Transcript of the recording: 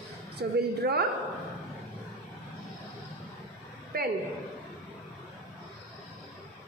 So we'll draw pen.